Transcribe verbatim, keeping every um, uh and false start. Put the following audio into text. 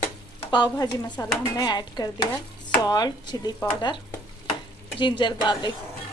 पाव भाजी मसाला हमने ऐड कर दिया, salt, chilli powder, ginger garlic.